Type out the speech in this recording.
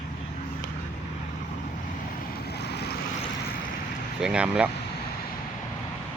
สวยงามแล้ว